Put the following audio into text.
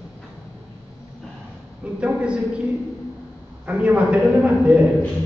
Então quer dizer que a minha matéria não é matéria.